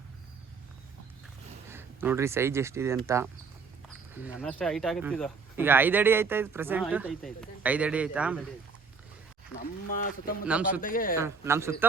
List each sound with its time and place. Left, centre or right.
1.7 s speech: centre
9.6 s speech: left
10.4 s speech: centre
10.8 s speech: left
11.2 s speech: centre